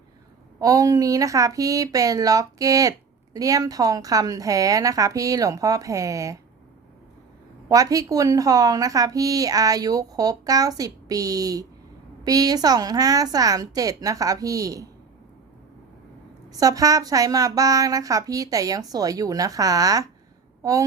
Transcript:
องค์นี้นะคะพี่เป็นล็อกเก็ตเลี่ยมทองคำแท้นะคะ พี่หลวงพ่อแพร วัดพิกุลทองนะคะ พี่อายุครบ 90 ปี ปี 2537 นะคะพี่ สภาพใช้มาบ้างนะคะ พี่แต่ยังสวยอยู่นะคะ อง